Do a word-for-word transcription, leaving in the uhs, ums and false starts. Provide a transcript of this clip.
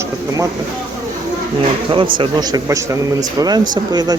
Тримати. От, але все одно ж, як бачите, ми не справляємося поїдати.